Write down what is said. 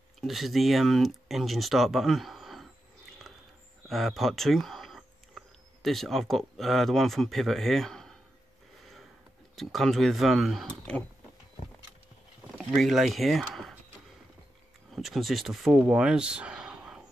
This is the engine start button, part 2. This I've got the one from Pivot here. It comes with a relay here, which consists of 4 wires.